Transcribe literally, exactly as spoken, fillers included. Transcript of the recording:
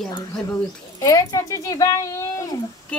भइल बउए। ए चाची जी बाई। के।